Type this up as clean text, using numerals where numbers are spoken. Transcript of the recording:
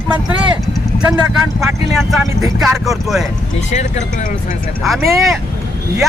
मंत्री चंद्रकांत पाटील यांचा आम्ही धिक्कार करतोय, निषेध करतोय म्हणून सांग. आम्ही या.